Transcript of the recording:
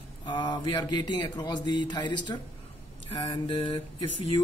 We are gating across the thyristor, and if you